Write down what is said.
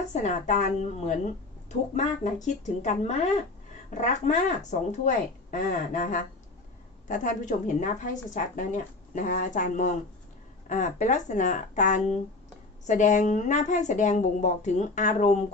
กษณะการเหมือนทุกข์มากนะคิดถึงกันมาก รักมากสองถ้วย นะคะ ถ้าท่านผู้ชมเห็นหน้าไพ่ชัดๆนะเนี่ยนะคะอาจารย์มอง เป็นลักษณะการ แสดงหน้าไพ่แสดงบ่งบอกถึงอารมณ์